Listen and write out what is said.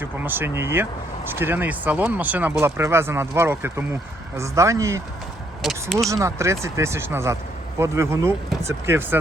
По машині є. Шкіряний салон. Машина була привезена 2 роки тому з Данії, обслужена 30 тисяч назад. По двигуну цепки все.